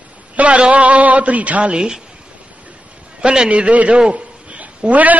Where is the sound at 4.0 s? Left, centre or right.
Right.